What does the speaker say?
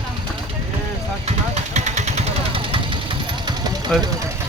అది.